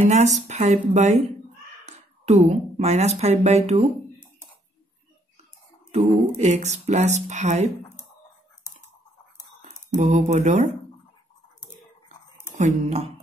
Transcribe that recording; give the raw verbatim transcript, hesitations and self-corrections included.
Minus five by two minus five by two two x plus five বহুপদৰ শূন্য।